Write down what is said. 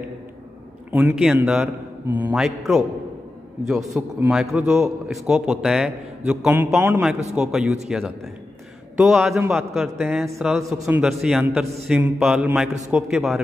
उनके अंदर माइक्रो जो स्कोप होता है, जो कंपाउंड माइक्रोस्कोप का यूज किया जाता है। तो आज हम बात करते हैं सरल सूक्ष्मदर्शी यंत्र सिंपल माइक्रोस्कोप के बारे।